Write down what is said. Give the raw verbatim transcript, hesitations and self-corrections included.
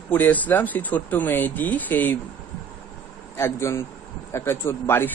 পড়ে এসলাম, সেই ছোট্ট মেয়েটি সেই একজন একটা ছোট বাড়ির।